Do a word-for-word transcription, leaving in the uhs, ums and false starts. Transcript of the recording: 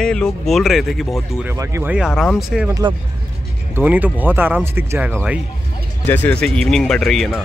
लोग बोल रहे थे कि बहुत दूर है, बाकी भाई आराम से, मतलब धोनी तो बहुत आराम से दिख जाएगा भाई। जैसे जैसे इवनिंग बढ़ रही है ना।